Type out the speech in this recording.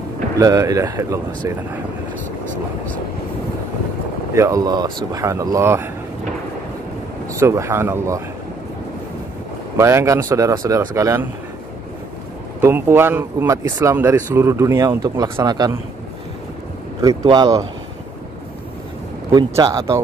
La ilaha illallah Sayyidina Muhammad Rasulullah sallallahu alaihi wasallam. Ya Allah, subhanallah. Subhanallah. Bayangkan saudara-saudara sekalian, tumpuan umat Islam dari seluruh dunia untuk melaksanakan ritual puncak atau